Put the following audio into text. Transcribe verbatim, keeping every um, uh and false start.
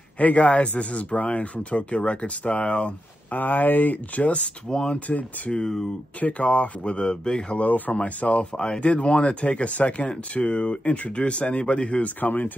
Hey guys, this is Brian from Tokyo Record Style. I just wanted to kick off with a big hello from myself. I did want to take a second to introduce anybody who's coming to